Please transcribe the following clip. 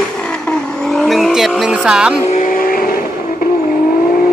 1713